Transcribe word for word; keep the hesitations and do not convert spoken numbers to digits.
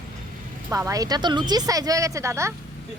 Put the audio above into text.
বাবা, এটা তো লুচির সাইজ হয়ে গেছে দাদা।